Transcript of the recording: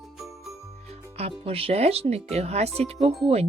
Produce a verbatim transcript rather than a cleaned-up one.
А пожежники гасять вогонь.